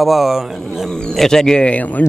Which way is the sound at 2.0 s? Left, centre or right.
Left.